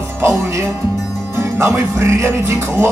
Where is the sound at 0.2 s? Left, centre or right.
Right.